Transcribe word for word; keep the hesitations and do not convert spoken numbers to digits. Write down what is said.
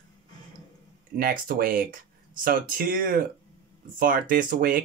Next week. So two for this week.